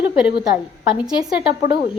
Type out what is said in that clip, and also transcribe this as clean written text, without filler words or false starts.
పెరుగుతాయి. పనిచేసేటప్పుడు.